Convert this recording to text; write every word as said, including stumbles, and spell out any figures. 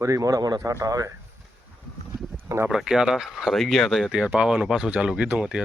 ફરી મોડા મોડા છાંટા આવે અને આપણા ક્યારા રહી ગયા હતા, અત્યારે પાવાનું પાછું ચાલુ કીધું અત્યારે.